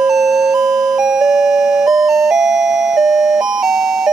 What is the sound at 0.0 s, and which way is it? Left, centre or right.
Doorbell, centre.